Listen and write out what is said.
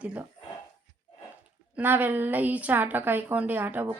ನಾವೆಲ್ಲ ಈಚೆ ಆಟೋ ಕಾಯ್ಕೊಂಡು ಆಟೋ ಬುಕ್.